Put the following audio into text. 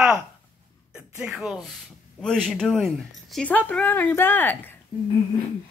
It tickles. What is she doing? She's hopping around on your back.